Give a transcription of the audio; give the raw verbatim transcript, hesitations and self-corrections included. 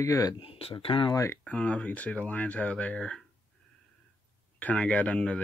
Good. So kind of like, I don't know if you can see the lines out there. Kind of got under the